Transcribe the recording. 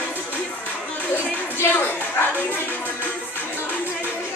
Jalen.